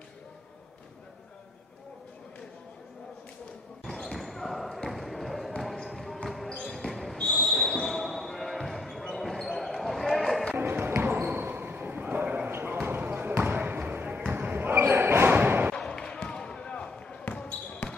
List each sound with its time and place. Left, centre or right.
3.8 s basketball bounce: centre
4.8 s a sound: centre
5.6 s basketball bounce: centre
10.5 s basketball bounce: right
12.4 s basketball bounce: right
12.8 s basketball bounce: right
14.5 s basketball bounce: right
15.9 s basketball bounce: centre